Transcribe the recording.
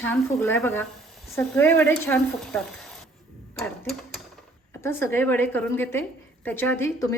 छान फुगलाय बघा, सगळे वडे छान फुगतात. काढते आता, सगळे वडे करून घेते. त्याच्या आधी तुम्ही